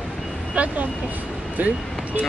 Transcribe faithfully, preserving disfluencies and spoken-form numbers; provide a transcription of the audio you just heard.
Creo que Sí.